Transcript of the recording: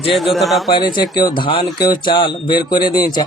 যে যতটা পেরেছে, কেউ ধান কেউ চাল বের করে দিয়েছে।